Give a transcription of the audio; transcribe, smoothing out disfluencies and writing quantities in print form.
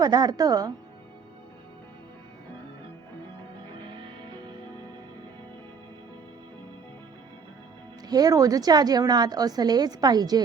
पदार्थ हे रोजच्या जेवणात असलेच पाहिजे.